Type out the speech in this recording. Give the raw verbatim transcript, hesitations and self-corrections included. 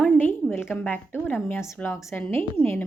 అండి, welcome back to Ramya's vlogs అండి. నేను.